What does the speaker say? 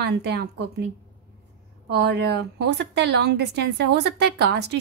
मानते हैं आपको अपनी। और हो सकता है लॉन्ग डिस्टेंस है, हो सकता है कास्ट।